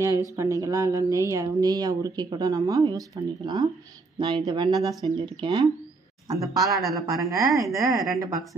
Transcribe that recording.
Use பண்ணிக்கலாம், இல்லை நெய்யாக உருக்கி கூட நம்ம யூஸ் பண்ணிக்கலாம். நான் இது வெண்ணெய் தான் செஞ்சுருக்கேன். அந்த பாலாடையில் பாருங்கள், இதை 2 பாக்ஸ்.